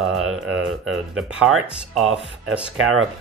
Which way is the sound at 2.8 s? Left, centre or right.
Right.